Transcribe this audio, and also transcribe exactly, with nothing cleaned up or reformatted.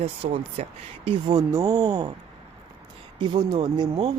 Сонця. І воно, і воно немов.